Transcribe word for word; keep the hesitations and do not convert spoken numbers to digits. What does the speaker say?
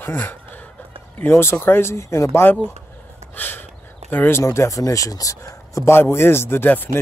You know what's so crazy? In the Bible, there is no definitions. The Bible is the definition.